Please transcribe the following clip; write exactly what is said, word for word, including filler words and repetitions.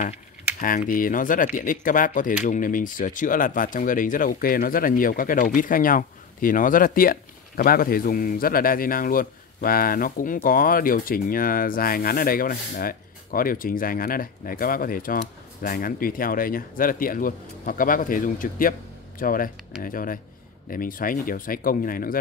Hàng thì nó rất là tiện ích, các bác có thể dùng để mình sửa chữa lặt vặt trong gia đình rất là ok. Nó rất là nhiều các cái đầu vít khác nhau thì nó rất là tiện, các bác có thể dùng rất là đa di năng luôn. Và nó cũng có điều chỉnh dài ngắn ở đây các bác này. Đấy, có điều chỉnh dài ngắn ở đây. Đấy, các bác có thể cho dài ngắn tùy theo ở đây nhá, rất là tiện luôn. Hoặc các bác có thể dùng trực tiếp cho vào đây. Đấy, cho vào đây để mình xoáy như kiểu xoáy công như này nó rất.